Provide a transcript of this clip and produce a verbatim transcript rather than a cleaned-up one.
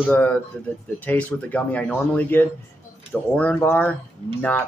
The, the, the, the taste with the gummy I normally get. The Oren bar, not.